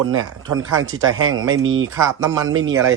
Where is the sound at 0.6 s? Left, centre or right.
Right.